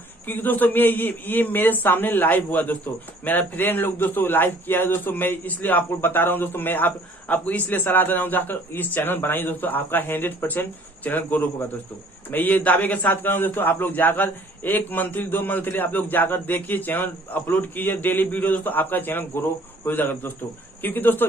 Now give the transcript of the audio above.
क्योंकि दोस्तों मैं ये मेरे सामने लाइव हुआ दोस्तों, मेरा फ्रेंड लोग दोस्तों लाइव किया है दोस्तों, मैं इसलिए आपको बता रहा हूँ दोस्तों, मैं आपको इसलिए सलाह दे रहा हूँ, जाकर इस चैनल बनाइए दोस्तों, आपका 100% चैनल ग्रो होगा दोस्तों। मैं ये दावे के साथ कर रहा हूँ दोस्तों, आप लोग जाकर एक मंथली 2 मंथली आप लोग जाकर देखिए, चैनल अपलोड कीजिए डेली वीडियो दोस्तों, आपका चैनल ग्रो हो जाएगा दोस्तों। क्योंकि दोस्तों।